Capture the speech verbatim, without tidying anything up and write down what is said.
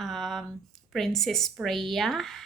Um, Princess Freya.